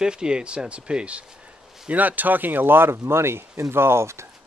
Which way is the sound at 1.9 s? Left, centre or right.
Right.